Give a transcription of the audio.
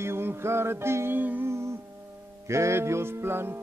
Un jardín que Dios plantó.